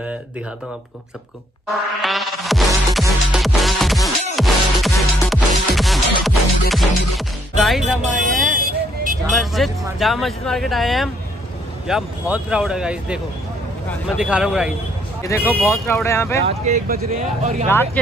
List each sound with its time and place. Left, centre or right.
1.7 s music: centre
8.5 s vehicle: right
9.3 s speech: centre
15.2 s speech: centre
16.4 s speech: right
17.6 s speech: centre